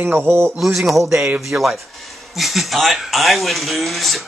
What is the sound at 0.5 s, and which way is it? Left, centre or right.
Speech, centre.